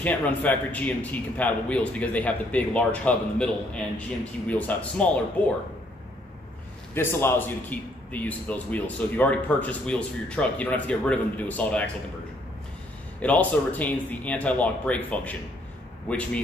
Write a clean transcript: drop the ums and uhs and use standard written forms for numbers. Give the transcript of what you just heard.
Can't run factory GMT compatible wheels because they have the big large hub in the middle and GMT wheels have smaller bore. This allows you to keep the use of those wheels. So if you've already purchased wheels for your truck, you don't have to get rid of them to do a solid axle conversion. It also retains the anti-lock brake function, which means